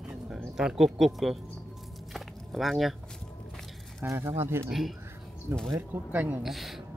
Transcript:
Đấy, toàn cục cục rồi các bác nha. Này sắp hoàn thiện rồi. Đủ hết cốt canh rồi nhá.